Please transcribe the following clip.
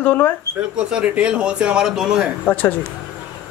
दोनों है? बिल्कुल sir, retail wholesale हमारा दोनों है। अच्छा जी।